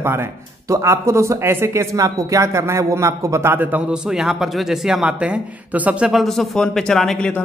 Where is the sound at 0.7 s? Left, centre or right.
Right.